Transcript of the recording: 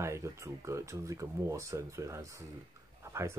一个阻隔，就是一个陌生，所以他拍摄。